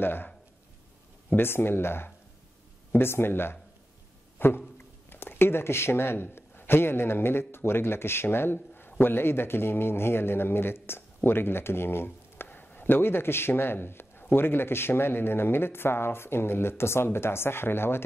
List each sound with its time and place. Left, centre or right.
0.0 s speech: left
1.3 s speech: left
12.4 s speech: left